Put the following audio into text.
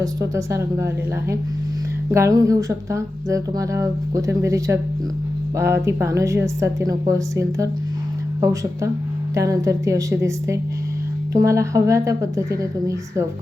असतो तसा रंग आलेला आहे. गाळून घेऊ शकता जर तुम्हाला कोथिंबिरीच्या ती पानं जी असतात ती नको असतील तर. पाहू शकता, त्यानंतर ती अशी दिसते. तुम्हाला हव्या त्या पद्धतीने तुम्ही सर्व.